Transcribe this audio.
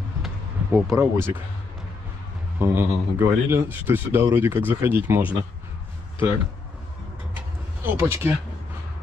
О, паровозик. Говорили, что сюда вроде как заходить можно. Так. Опачки.